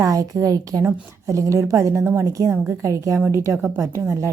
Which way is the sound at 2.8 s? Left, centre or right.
Right.